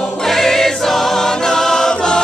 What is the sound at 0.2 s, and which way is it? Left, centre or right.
Choir, centre.